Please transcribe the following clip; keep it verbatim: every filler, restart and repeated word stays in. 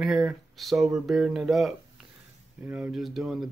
Here, sober bearding it up, you know, just doing the